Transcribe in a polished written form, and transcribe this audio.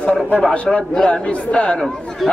فرقوا ب 10 دراهم يستاهلوا.